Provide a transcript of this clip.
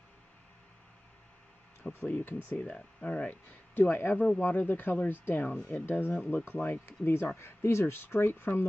Hopefully you can see that. All right. Do I ever water the colors down? It doesn't look like these are. These are straight from the